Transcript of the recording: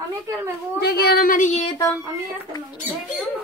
A mí aquel me gusta. Yo quiero el amarillito. A mí este me gusta.